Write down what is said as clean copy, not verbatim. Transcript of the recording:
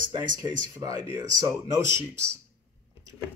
Thanks, Casey, for the idea. So no sheeps.